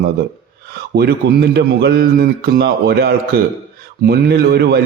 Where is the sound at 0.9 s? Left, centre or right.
Right.